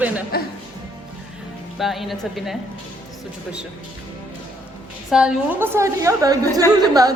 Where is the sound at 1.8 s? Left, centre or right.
Centre.